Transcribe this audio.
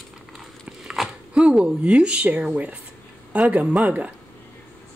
Who will you share with? Ugga mugga.